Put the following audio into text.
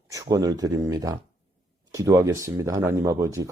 축원을 드립니다. 기도하겠습니다. 하나님 아버지,